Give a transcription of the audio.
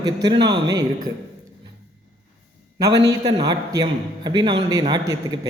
திருநாமமே இருக்குது. நவநீத நாட்டியம் அப்படின்னு அவனுடைய நாட்டியத்துக்கு.